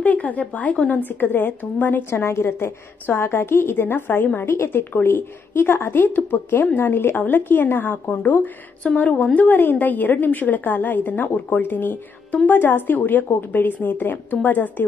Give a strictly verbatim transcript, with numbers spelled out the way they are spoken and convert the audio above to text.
ಬೇಕಾದರೆ ಬಾಯಿಗೊಂದೊಂದು ಸಿಕ್ಕಿದ್ರೆ ತುಂಬಾ ಚೆನ್ನಾಗಿರುತ್ತೆ. ಸೊ ಹಾಗಾಗಿ ಇದನ್ನು ಫ್ರೈ ಮಾಡಿ ಎತ್ತಿಟ್ಕೊಳ್ಳಿ. ಈಗ ಅದೇ ತುಪ್ಪಕ್ಕೆ ನಾನಿಲ್ಲಿ ಅವಲಕ್ಕಿಯನ್ನು ಹಾಕ್ಕೊಂಡು ಸುಮಾರು ಒಂದೂವರೆಯಿಂದ ಎರಡು ನಿಮಿಷಗಳ ಕಾಲ ಇದನ್ನು ಹುರ್ಕೊಳ್ತೀನಿ. ತುಂಬ ಜಾಸ್ತಿ ಉರಿಯೋಕ್ಕೆ ಹೋಗಬೇಡಿ ಸ್ನೇಹಿತರೆ, ತುಂಬ ಜಾಸ್ತಿ.